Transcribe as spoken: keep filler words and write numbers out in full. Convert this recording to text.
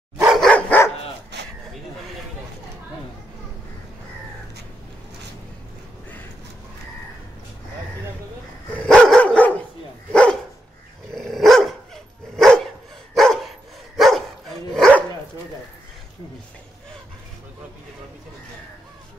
(no speech)